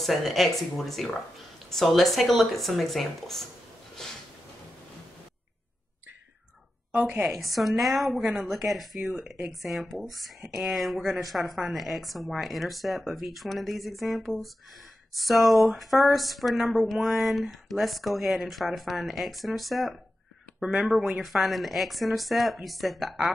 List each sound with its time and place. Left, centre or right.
0.0 s a woman's voice: centre
3.9 s a sound: centre
6.9 s a woman's voice: right
7.2 s a woman's voice: centre